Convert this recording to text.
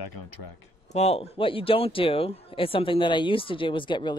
Back on track? Well, what you don't do is something that I used to do, was get really